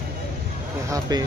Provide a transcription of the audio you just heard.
यहाँ पे।